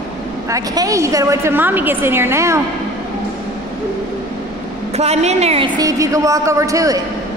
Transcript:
Okay, you got to wait till Mommy gets in here now. Climb in there and see if you can walk over to it.